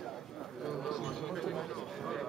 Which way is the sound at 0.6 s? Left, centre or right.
Centre.